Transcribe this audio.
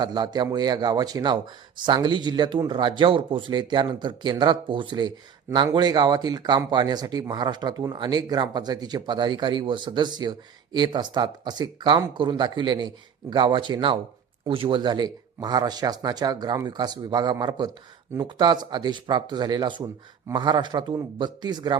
साधला. त्यामुळे या गावाचे नाव सांगली जिल्ह्यातून राज्यावर पोहोचले, त्यानंतर केंद्रात पोहोचले. नांगोळे गावातील काम पाहण्यासाठी महाराष्ट्रातून अनेक ग्रामपंचायतीचे पदाधिकारी व सदस्य येत असतात. असे काम करून दाखविल्याने गावाचे नाव उज्ज्वल झाले. महाराष्ट्र शासनाच्या ग्रामविकास विभागामार्फत नुकताच आदेश प्राप्त झालेला असून महाराष्ट्रातून 32 ग्राम.